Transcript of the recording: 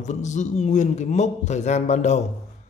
Vẫn giữ nguyên cái mốc thời gian ban đầu.